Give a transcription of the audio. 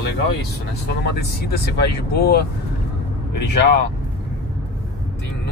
Legal isso, né? Só numa descida você vai de boa, ele já tem,